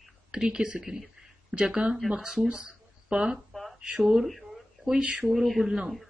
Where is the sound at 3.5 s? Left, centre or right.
Centre.